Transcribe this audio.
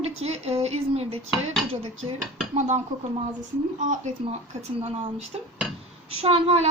Buradaki İzmir'deki, Buca'daki Madame Coco mağazasının outlet katından almıştım. Şu an hala